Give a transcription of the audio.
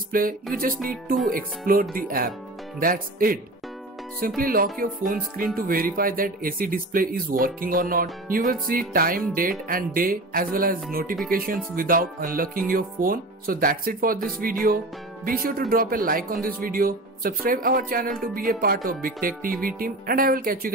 Display, you just need to explore the app. That's it. Simply lock your phone screen to verify that AcDisplay is working or not. You will see time, date and day as well as notifications without unlocking your phone. So that's it for this video. Be sure to drop a like on this video, subscribe our channel to be a part of Big Tech TV team, and I will catch you